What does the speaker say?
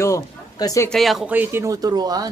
Kasi kaya ko kayo tinuturuan.